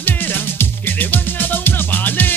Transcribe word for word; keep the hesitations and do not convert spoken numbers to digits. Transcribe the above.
Que le van a dar una palera.